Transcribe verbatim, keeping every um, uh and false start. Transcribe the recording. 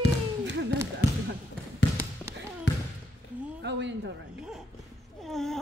That's that one. Oh, we didn't tell Ryan.